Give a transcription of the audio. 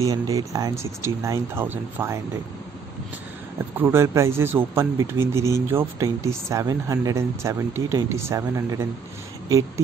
369,500. If crude oil prices open between the range of 2770 2780.